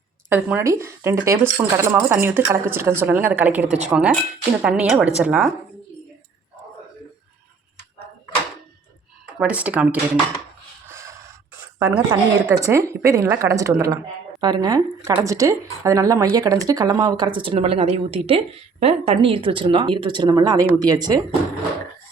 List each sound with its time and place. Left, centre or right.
0.3 s a woman's voice: centre
9.4 s a woman's voice: centre
10.8 s a sound: centre
11.8 s speech: centre